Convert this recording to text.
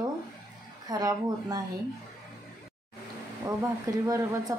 खराब होत नाही. व भाकरीबरोबर.